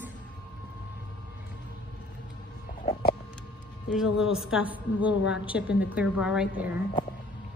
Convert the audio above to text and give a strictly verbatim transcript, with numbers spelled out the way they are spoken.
There's a little scuff, little rock chip in the clear bra right there.